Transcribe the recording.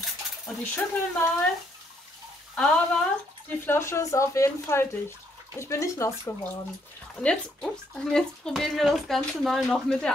Und ich schüttel mal, aber die Flasche ist auf jeden Fall dicht. Ich bin nicht nass geworden. Und jetzt, ups, und jetzt probieren wir das Ganze mal noch mit der